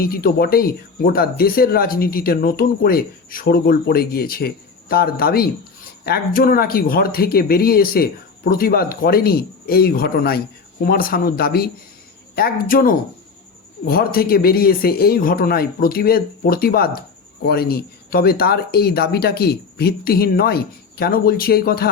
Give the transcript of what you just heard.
তো বটেই, গোটা দেশের রাজনীতিতে নতুন করে শোরগোল পড়ে গিয়েছে। তার দাবি, একজনও নাকি ঘর থেকে বেরিয়ে এসে প্রতিবাদ করেনি এই ঘটনায়। কুমার শানুর দাবি, একজনও ঘর থেকে বেরিয়ে এসে এই ঘটনায় প্রতিবাদ করেনি। তবে তার এই দাবিটা কি ভিত্তিহীন নয়? কেন বলছি এই কথা?